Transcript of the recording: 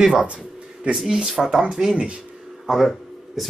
Watt. Das ist verdammt wenig. Aber es